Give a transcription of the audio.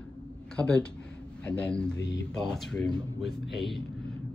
Cupboard, and then the bathroom with a